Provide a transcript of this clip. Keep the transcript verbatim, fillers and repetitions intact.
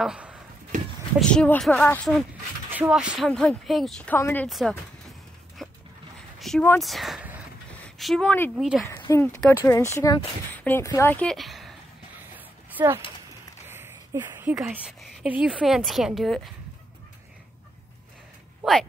But she watched my last one. She watched Time Playing Pig. She commented, so she wants, she wanted me to think, go to her Instagram, but I didn't feel like it. So, if you guys, if you fans can't do it, what?